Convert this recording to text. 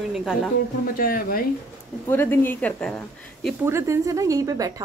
निकाला, तोड़फोड़ मचाया भाई। पूरे दिन यही करता रहा ये, पूरे दिन से ना यहीं पे बैठा।